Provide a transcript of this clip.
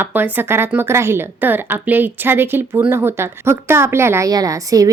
आपण सकारात्मक राहिलं तर आपल्या इच्छा देखील पूर्ण होतात. फक्त आपल्याला याला सेवे.